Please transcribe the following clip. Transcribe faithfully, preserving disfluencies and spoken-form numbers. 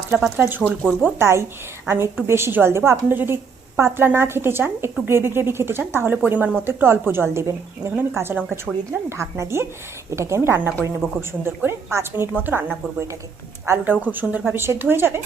পাতলা পাতলা ঝোল করব, তাই আমি একটু বেশি জল দেবো। আপনারা যদি পাতলা না খেতে চান, একটু গ্রেভি গ্রেভি খেতে চান, তাহলে পরিমাণ মতো একটু অল্প জল দেবেন। দেখুন, আমি কাঁচা লঙ্কা ছড়িয়ে দিলাম, ঢাকনা দিয়ে এটাকে আমি রান্না করে নেবো খুব সুন্দর করে। পাঁচ মিনিট মতো রান্না করবো এটাকে। আলুটাও খুব সুন্দরভাবে সেদ্ধ হয়ে যাবে।